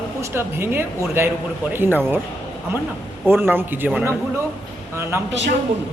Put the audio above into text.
পোস্টটা ভেঙে ওর গায়ের উপরে পড়ে। কি নাম ওর? আমার নাম? ওর নাম কি যে মারা ওর নাম হলো, নামটা হলো।